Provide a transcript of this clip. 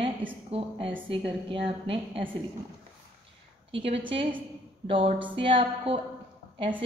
इसको ऐसे करके आपने ऐसे लिखना। ठीक है बच्चे, डॉट से आपको ऐसे।